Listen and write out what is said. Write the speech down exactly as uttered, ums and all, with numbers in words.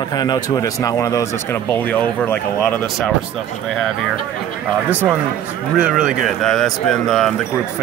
Kind of note to it. It's not one of those that's going to bowl you over like a lot of the sour stuff that they have here. Uh, this one's really, really good. Uh, that's been um, the group.